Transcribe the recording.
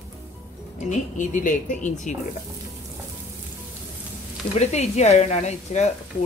ഇനി ഇതിലേക്ക് ഇഞ്ചിയും കൂടി ഇടാം. ഇവിടുത്തെ ഇഞ്ചി ആയതുകൊണ്ടാണ് ഇച്ചിരി.